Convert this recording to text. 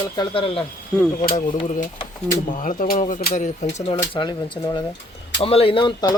ಕೇಳ್ತಾರಲ್ಲ ಕೊಡಾಗ ಹುಡುಗರಿಗೆ, ಇದು ಭಾಳ ತಗೊಂಡ್ ಹೋಗಕತ್ತಾರೆ ಇದು ಫಂಕ್ಷನ್ ಒಳಗೆ, ಸಾಳಿ ಫಂಕ್ಷನ್ ಒಳಗೆ. ಆಮೇಲೆ ಇನ್ನೊಂದು.